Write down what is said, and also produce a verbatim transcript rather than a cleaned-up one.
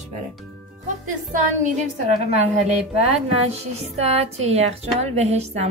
بره. خب دوستان، می‌ریم سراغ مرحله بعد. من شش ساعت توی یخچال بهش زمان.